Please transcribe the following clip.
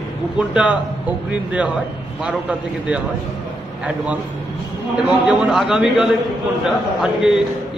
কুপনটা অগ্রিম দেওয়া হয়, 12টা থেকে দেওয়া হয় অ্যাডভান্স। এবং যেমন আগামীকালের কুপনটা আজকে।